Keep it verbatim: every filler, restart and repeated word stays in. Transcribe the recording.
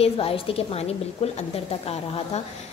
तेज़ बारिश थी कि पानी बिल्कुल अंदर तक आ रहा था।